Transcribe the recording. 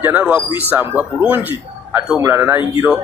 Jana lwakuyisa mbwa bulungi, ate omulala n'ayingira.